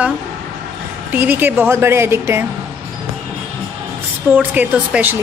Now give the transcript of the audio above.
TV के बहुत बड़े एडिक्ट हैं, स्पोर्ट्स के तो स्पेशली।